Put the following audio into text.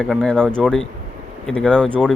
கன்று ஏதாவது ஜோடி, இதுக்கு ஏதாவது ஜோடி.